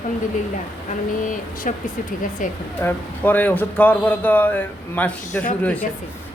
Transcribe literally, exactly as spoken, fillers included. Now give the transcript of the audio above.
আলহামদুলিল্লাহ, আমি সব কিছু ঠিক আছে এখন। আহ, পরে ওষুধ খাওয়ার পরে তো এ, মাসিকটা শুরু হয়েছে। সব ঠিক আছে।